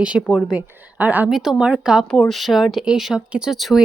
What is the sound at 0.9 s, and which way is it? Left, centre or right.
Speech, right.